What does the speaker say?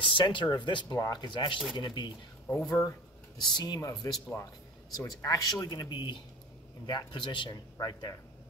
The center of this block is actually going to be over the seam of this block. So it's actually going to be in that position right there.